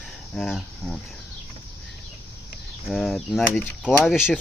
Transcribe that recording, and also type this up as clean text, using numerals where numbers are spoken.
От. Навіть клавіші.